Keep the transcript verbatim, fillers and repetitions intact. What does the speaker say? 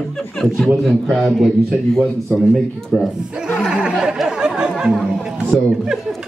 That you wasn't gonna cry, but you said you wasn't, so I'm gonna make you cry. You know, so.